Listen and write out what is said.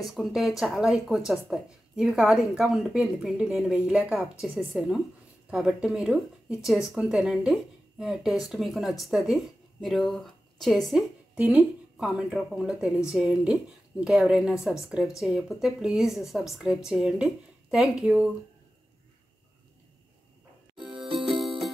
చేసుకుంటే చాలా ఎక్కువ వచ్చేస్తాయి. ఇవి కాదు, ఇంకా ఉండిపోయింది పిండి, నేను వేయలేక ఆఫ్ చేసేసాను. కాబట్టి మీరు ఇది చేసుకుని తినండి, టేస్ట్ మీకు నచ్చుతుంది. మీరు చేసి తిని కామెంట్ రూపంలో తెలియజేయండి. ఇంకా ఎవరైనా సబ్స్క్రైబ్ చేయకపోతే ప్లీజ్ సబ్స్క్రైబ్ చేయండి. Thank you.